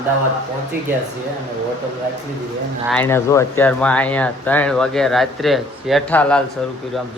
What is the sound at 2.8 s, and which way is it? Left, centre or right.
Speech, centre.